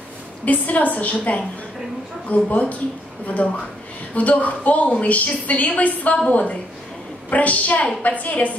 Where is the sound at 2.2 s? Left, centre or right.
Left.